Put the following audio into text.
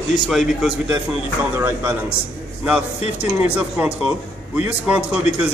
This way because we definitely found the right balance. Now 15 mils of Cointreau. We use Cointreau because